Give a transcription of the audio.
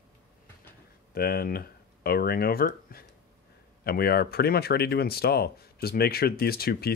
Then O-ring over, and we are pretty much ready to install. Just make sure that these two